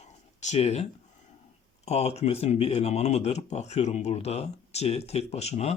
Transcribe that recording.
C A kümesinin bir elemanı mıdır? Bakıyorum burada C tek başına.